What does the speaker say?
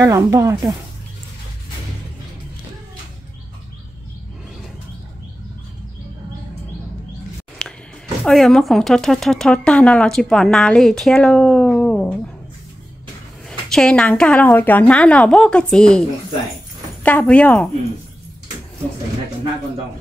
Lòng bò rồi. Ôi mà không thô thô thô thô ta nó là chỉ bỏ nà li thế lô. Chế nàng ca nó họ chọn ná nó bó cái gì? Ca bây giờ.